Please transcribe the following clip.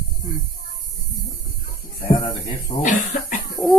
Så er der det helt så.